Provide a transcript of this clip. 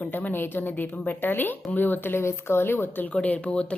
నెయ్యితోనే దీపం పెట్టాలి. 9 ఒత్తులు వేసుకోవాలి. ఒత్తులు కూడా ఎరుపు ఒత్తులు.